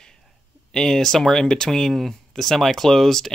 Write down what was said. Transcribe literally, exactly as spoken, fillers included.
eh, somewhere in between the semi-closed.